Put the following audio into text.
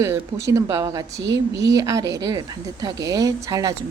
보시는 바와 같이 위아래를 반듯하게 잘라줍니다.